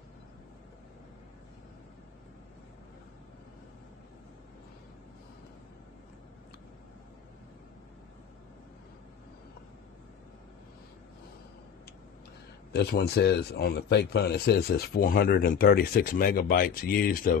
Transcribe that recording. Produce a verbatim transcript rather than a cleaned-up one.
This one says on the fake phone, it says it's four hundred thirty-six megabytes used of.